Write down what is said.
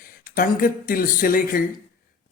தங்கத்தில் சிலைகள்.